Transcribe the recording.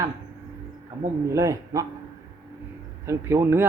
ม กับมุมนี้เลยเนาะ ทั้งผิวเนื้อ